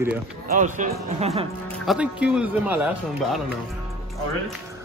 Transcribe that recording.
Video. Oh shit. I think you was in my last one, but I don't know. Oh really?